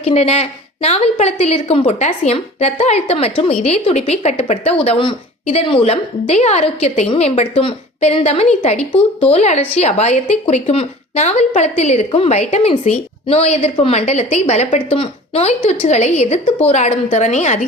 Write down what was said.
இருக்கின்றன. நாவல் பழத்தில் இருக்கும் பொட்டாசியம் இரத்த அழுத்தம் மற்றும் இதய துடிப்பை கட்டுப்படுத்த உதவும். இதன் மூலம் இதய ஆரோக்கியத்தையும் மேம்படுத்தும். பெருந்தமனி தடிப்பு, தோல் அழற்சி அபாயத்தை குறைக்கும். நாவல் பழத்தில் இருக்கும் வைட்டமின் சி நோய் எதிர்ப்பு மண்டலத்தை பலப்படுத்தும். நோய் தொற்றுகளை எதிர்த்து போராடும் திறனை.